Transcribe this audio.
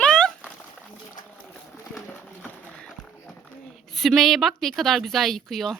Sümeyye bak ne kadar güzel yıkıyor.